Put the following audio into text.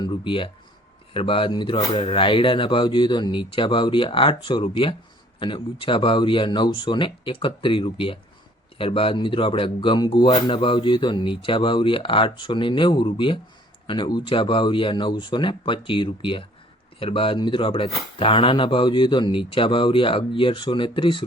રૂપિયા. ત્યારબાદ મિત્રો, આપણે રાયડાના ભાવ જોઈએ તો નીચા ભાવ રહ્યા 800 રૂપિયા અને ઊંચા ભાવ રહ્યા 931 રૂપિયા. ત્યારબાદ મિત્રો, આપણે ગમગુવારના ભાવ જોઈએ તો નીચા ભાવ રહ્યા 890 રૂપિયા અને ઊંચા ભાવ રહ્યા 925 રૂપિયા. ત્યારબાદ મિત્રો, આપણે ધાણાના ભાવ જોઈએ તો નીચા ભાવ રહ્યા 1130.